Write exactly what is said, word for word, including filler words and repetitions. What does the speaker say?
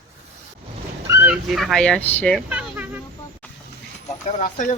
ওই যে ভাই আসছে।